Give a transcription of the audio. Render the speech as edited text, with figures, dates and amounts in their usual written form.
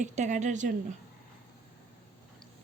কেকটা কাটার জন্য।